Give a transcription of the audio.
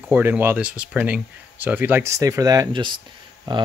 Recording while this was printing. So if you'd like to stay for that and just